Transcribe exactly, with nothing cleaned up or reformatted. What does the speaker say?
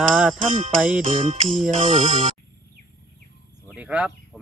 ท่านไปเดินเที่ยว สวัสดีครับผม